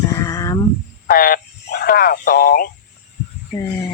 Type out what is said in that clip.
3 852 แป